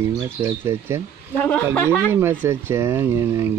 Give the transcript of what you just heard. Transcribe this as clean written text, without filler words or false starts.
Himas sa tiyan. Pag hinimas sa tiyan, yan ang